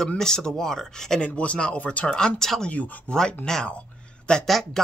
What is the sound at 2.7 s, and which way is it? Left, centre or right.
Speech, left.